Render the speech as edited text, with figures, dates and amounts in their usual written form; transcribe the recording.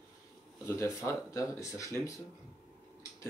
Also der Vater ist der Schlimmste.